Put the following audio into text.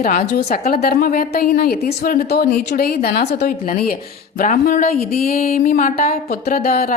రాజు సకల ధర్మవేత్త అయిన యతీశ్వరునితో నీచుడై ధనాశతో ఇట్లనియే, బ్రాహ్మణుడా, ఇది ఏమి మాట? పుత్ర